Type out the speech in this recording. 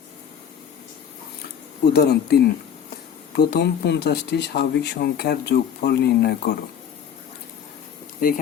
উদাহরণ 3, প্রথম 50টি স্বাভাবিক সংখ্যার যোগফল নির্ণয় করো। এখানে।